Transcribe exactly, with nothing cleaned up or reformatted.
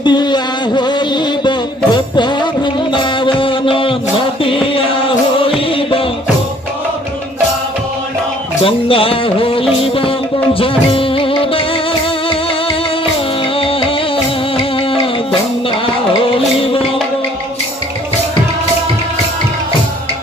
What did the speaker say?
ନଦିଆ ହୋଇବ ଗୋପ ବୃନ୍ଦାବନ, ନଦିଆ ହୋଇବ ଗଙ୍ଗା ହୋଇବ ଯମୁନା, ଗଙ୍ଗା ହୋଇବ।